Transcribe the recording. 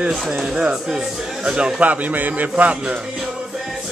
Stand out too. That jump popping. You made it pop now.